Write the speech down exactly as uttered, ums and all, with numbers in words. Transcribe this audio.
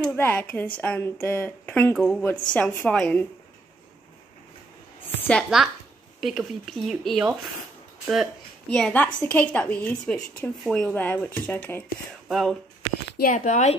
There, because um, the Pringle would set on fire and set that big of a beauty off. But yeah, that's the cake that we used, which tin foil there, which is okay. Well, yeah, but I.